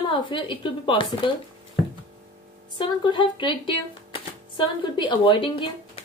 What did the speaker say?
Some of you, it could be possible someone could have tricked you, someone could be avoiding you.